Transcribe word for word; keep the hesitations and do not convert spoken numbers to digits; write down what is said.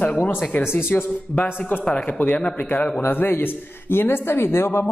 Algunos ejercicios básicos para que pudieran aplicar algunas leyes. Y en este video vamos